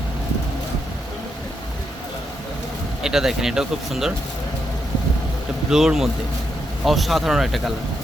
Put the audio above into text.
এটা দেখেন, এটাও খুব সুন্দর, এটা ব্লুর মধ্যে অসাধারণ একটা কালার।